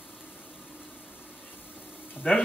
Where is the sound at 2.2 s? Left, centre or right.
Left.